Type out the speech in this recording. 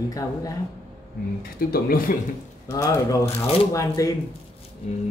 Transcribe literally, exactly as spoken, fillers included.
Cao huyết áp. Ừ, tiếp tục luôn. Đó, rồi hở van tim. Ừ.